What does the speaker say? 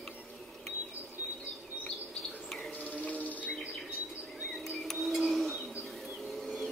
(no speech)